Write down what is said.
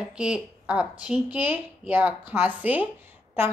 कि आप छींके या खांसे।